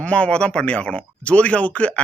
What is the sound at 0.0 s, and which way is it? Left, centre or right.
Speech, left.